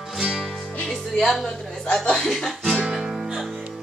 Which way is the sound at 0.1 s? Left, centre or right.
Centre.